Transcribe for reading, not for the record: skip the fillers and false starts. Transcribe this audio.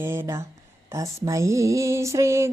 തസ്മൈ ശ്രീ.